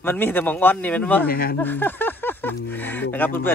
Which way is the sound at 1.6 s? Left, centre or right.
Centre.